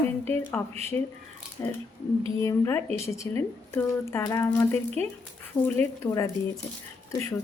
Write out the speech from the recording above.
অফিসের ডিএমরা এসেছিলেন, তো তারা আমাদেরকে ফুলের তোড়া দিয়েছে। তো।